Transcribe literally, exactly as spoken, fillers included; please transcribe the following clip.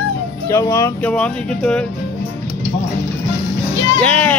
Go on, go on, you can do it. Five. Yeah!